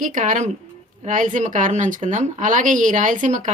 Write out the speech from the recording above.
కారం, రాయలసీమ కారం నంచుకుందాం. అలాగే ఈ రాయలసీమ